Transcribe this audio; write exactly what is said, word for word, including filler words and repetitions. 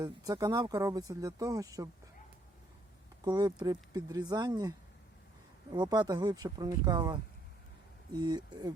Ця канавка робиться для того, щоб коли при підрізанні лопата глибше проникала і.